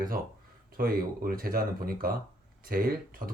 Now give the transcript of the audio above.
그래서 저희 우리 제자는 보니까 제일 저도.